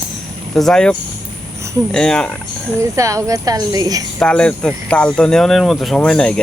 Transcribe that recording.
তো যাই হোক, তাল তো নেওয়ানোর মতো সময় নাই।